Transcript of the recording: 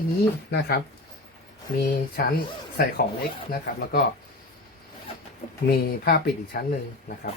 นี้นะครับ มีชั้นใส่ของเล็กนะครับ แล้วก็ มีผ้าปิดอีกชั้นหนึ่งนะครับ